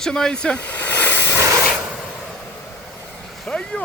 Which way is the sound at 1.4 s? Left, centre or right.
Right.